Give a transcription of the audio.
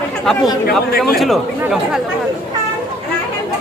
আপু, আপু কেমন ছিল? ভালো ভালো।